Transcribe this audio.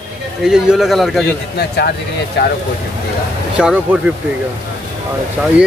ये जो yellow colour का जो जितना चार दिख रही है, चारों 450 का। चारों 450 का। अच्छा, ये।